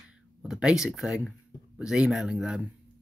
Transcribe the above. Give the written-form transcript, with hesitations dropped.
Well, the basic thing was emailing them.